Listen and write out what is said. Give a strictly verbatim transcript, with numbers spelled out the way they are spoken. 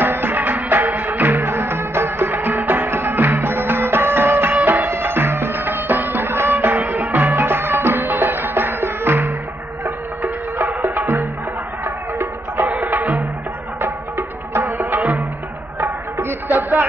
يتبع.